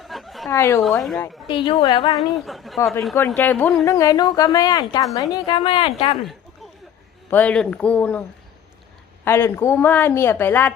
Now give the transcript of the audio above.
ไอ้รวยด้วย ที่อยู่ระหว่างนี้ ก็เป็นคนใจบุญ นึงไอ้นู้นก็ไม่หาญทำ ไอ้นี่ก็ไม่หาญทำ ไปเรือนกูเนาะ ไอ้เรือนกูมาให้เมียไปหลาด